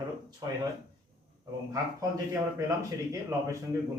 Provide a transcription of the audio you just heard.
6 হয় এবং ভাগফল যেটি আমরা পেলাম সেটিকে লবের সঙ্গে গুণ।